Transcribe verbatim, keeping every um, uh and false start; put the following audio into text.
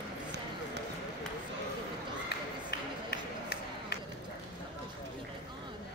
Sound. So if it doesn't get the stimulation of sound at a television, keep it on.